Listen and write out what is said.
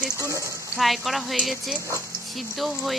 দেখুন ফ্রাই করা হয়ে গেছে, সিদ্ধ হয়ে।